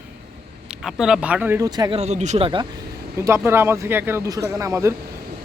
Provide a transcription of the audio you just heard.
আপনারা ভাড়াটা রেট হচ্ছে 11,200 টাকা, কিন্তু আপনারা আমাদের থেকে 11,200 টাকা না, আমাদের।